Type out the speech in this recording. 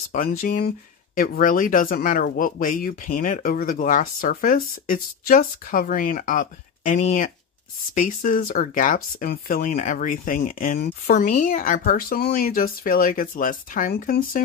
Sponging, it really doesn't matter what way you paint it over the glass surface. It's just covering up any spaces or gaps and filling everything in. For me, I personally just feel like it's less time consuming.